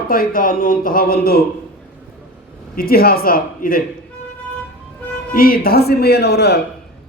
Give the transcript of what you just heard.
ಇದ್ದ ಅನ್ನುವಂತಹ ಒಂದು ಇತಿಹಾಸ ಇದೆ. ಈ ದಾಸಿಮಯ್ಯನವರ.